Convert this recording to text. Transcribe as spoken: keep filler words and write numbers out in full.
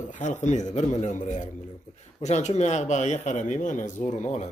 Hal qilmaydi bir million, bir yarim million pul. O'shaning uchun men ag'bag'iga qaramayman, zo'rini olaman.